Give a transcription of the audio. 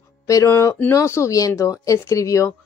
pero no subiendo, escribió.